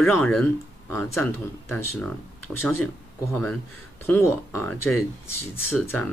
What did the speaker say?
让人赞同，但是呢，我相信郭昊文通过这几次在。